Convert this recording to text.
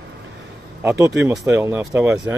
А тот им оставил на автовазе.